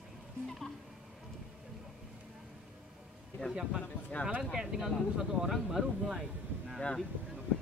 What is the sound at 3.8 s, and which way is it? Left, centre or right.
Speech, left.